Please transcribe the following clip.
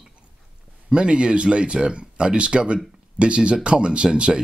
Many years later, I discovered this is a common sensation.